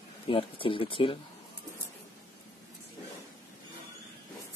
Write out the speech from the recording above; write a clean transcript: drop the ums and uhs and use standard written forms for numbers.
Biar kecil-kecil.